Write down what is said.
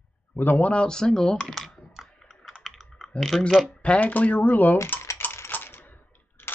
With a one-out single. That brings up Pagliarulo.